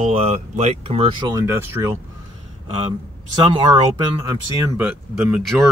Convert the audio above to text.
Light commercial, industrial. Some are open, I'm seeing, but the majority.